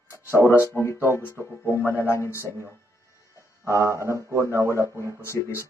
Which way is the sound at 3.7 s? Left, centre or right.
Right.